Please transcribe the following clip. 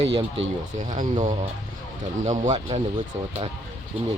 Yiem deic nyuoqc se hnangv nor oc. Norm วัด naaiv ninh mbuo zoux daaih bun mienh